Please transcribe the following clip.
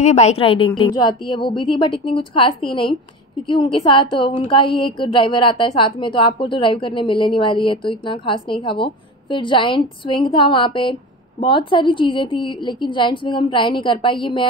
Bike riding जो आती है वो भी थी, बट इतनी कुछ खास थी नहीं, क्योंकि उनके साथ उनका ही एक ड्राइवर आता है साथ में, तो आपको तो ड्राइव करने मिलने नहीं वाली है, तो इतना खास नहीं था वो। फिर जायंट स्विंग था वहाँ पे, बहुत सारी चीज़ें थी, लेकिन जायंट स्विंग हम ट्राई नहीं कर पाए। ये मैं।